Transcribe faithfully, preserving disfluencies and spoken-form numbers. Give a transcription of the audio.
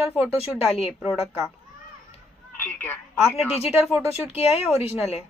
Photoshoot डालिए product का। ठीक है। आपने digital photoshoot किया है या ओरिजिनल है?